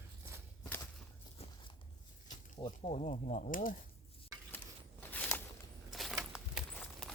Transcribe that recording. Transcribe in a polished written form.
โคตรโพ่ยุ่งพี่น้องเอ้ย